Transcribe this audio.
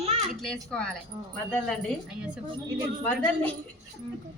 ఇట్లా వేసుకోవాలి. మద్దలండి. అయ్యో, చెప్పు. మద్దల్ని.